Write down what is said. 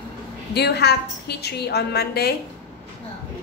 Do you have history on Monday? No.